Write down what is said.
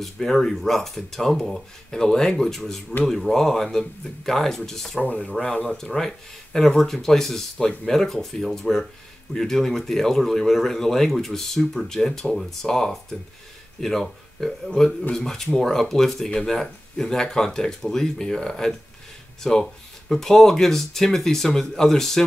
Very rough and tumble, and the language was really raw, and the guys were just throwing it around left and right. And I've worked in places like medical fields where you're dealing with the elderly or whatever, and the language was super gentle and soft, and it was much more uplifting in that context. Believe me. But Paul gives Timothy some other